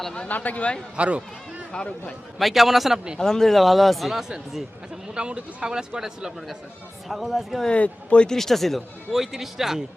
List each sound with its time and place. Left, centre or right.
0.3 s speech: left
0.9 s speech: right
1.7 s speech: centre
2.4 s speech: centre
3.2 s speech: centre
5.1 s speech: centre
7.1 s speech: centre
7.7 s speech: left
8.4 s speech: centre
9.1 s speech: centre